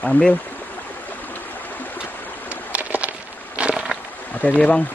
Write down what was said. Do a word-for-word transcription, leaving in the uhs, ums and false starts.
Ambil. Hati-hati ya bang.